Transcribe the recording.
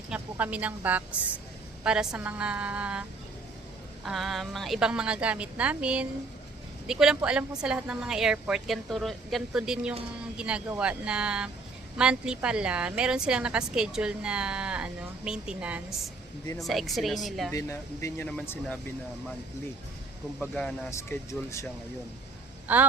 Nga po kami ng box para sa mga ibang mga gamit namin. Di ko lang po alam kung sa lahat ng mga airport ganito din yung ginagawa na monthly pala. Meron silang nakaschedule na ano, maintenance sa Hindi naman x-ray nila. Hindi niya naman sinabi na monthly. Kumbaga na schedule siya ngayon. Ah,